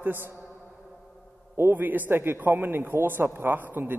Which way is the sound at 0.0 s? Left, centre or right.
Right.